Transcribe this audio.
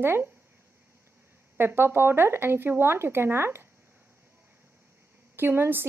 Then pepper powder, and if you want you can add cumin.